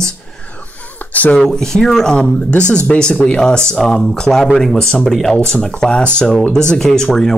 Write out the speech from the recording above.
So here, this is basically us collaborating with somebody else in the class. So this is a case where, you know,